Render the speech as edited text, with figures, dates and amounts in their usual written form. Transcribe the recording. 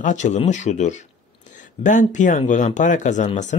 Açılımı şudur. Ben piyangodan para kazanmasını